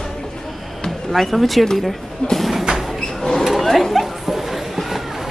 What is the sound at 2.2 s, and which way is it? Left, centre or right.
Speech, left.